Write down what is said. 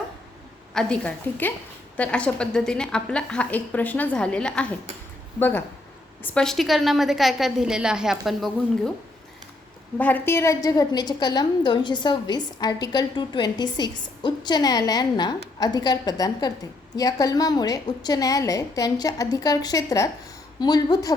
अधिकार. ठीक आहे, तर अशा पद्धतीने आपला हा एक प्रश्न झालेला आहे. बघा, स्पष्टीकरणामध्ये काय काय दिलेलं आहे आपण बघून घेऊ. भारतीय राज्यघटनेचे कलम 226, आर्टिकल 226 उच्च न्यायालयांना अधिकार प्रदान करते. या कलमामुळे उच्च न्यायालय त्यांच्या अधिकार क्षेत्रात मूलभूत